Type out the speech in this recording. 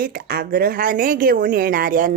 आग्रहाने घेऊन येणाऱ्या.